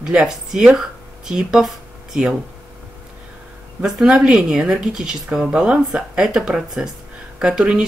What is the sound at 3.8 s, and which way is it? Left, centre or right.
Speech, centre.